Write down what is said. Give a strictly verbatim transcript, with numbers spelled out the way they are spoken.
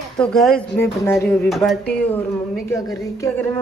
तो गाइस मैं बना रही हूँ अभी बाटी और मम्मी क्या कर रही है, क्या कर रही है?